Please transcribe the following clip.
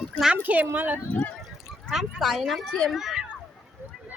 น้ำเค็มมาเลย น้ำใสน้ำเค็ม